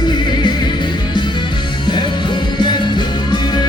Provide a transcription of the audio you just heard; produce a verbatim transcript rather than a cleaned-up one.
내 품에.